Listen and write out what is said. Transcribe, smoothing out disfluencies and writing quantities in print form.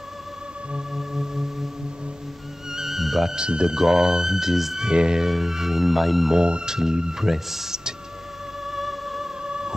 But the God is there in my mortal breast.